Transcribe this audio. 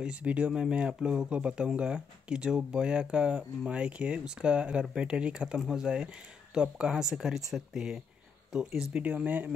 इस वीडियो में मैं आप लोगों को बताऊंगा कि जो बोया का माइक है उसका अगर बैटरी ख़त्म हो जाए तो आप कहां से ख़रीद सकते हैं। तो इस वीडियो में।